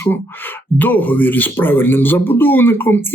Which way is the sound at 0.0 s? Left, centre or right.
Centre.